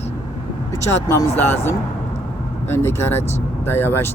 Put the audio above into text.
3'e atmamız lazım. Öndeki araç da yavaş.